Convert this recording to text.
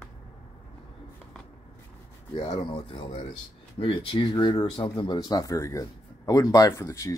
Yeah, I don't know what the hell that is. Maybe a cheese grater or something, but it's not very good. I wouldn't buy it for the cheese.